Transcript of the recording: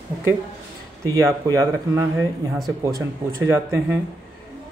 Okay, तो ये आपको याद रखना है, यहाँ से क्वेश्चन पूछे जाते हैं।